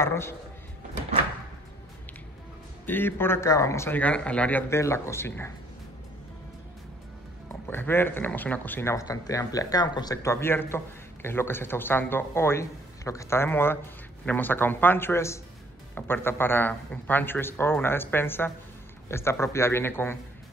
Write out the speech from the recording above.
Y por acá vamos a llegar al área de la cocina. Como puedes ver, tenemos una cocina bastante amplia acá, un concepto abierto, que es lo que se está usando hoy, es lo que está de moda. Tenemos acá un pantry, la puerta para un pantry o una despensa. Esta propiedad viene con